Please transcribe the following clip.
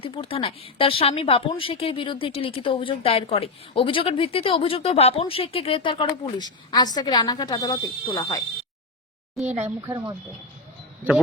শান্তিপুর থানায় তার স্বামী বাপন শেখের বিরুদ্ধে একটি লিখিত অভিযোগ দায়ের করে। অভিযোগের ভিত্তিতে অভিযুক্ত বাপন শেখকে গ্রেপ্তার করে পুলিশ। আজ তাকে রানাঘাট আদালতে তোলা হয়। নিয়ে নেয় মুখের মধ্যে।